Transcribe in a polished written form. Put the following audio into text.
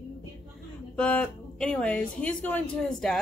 But anyways, he's going to his dad.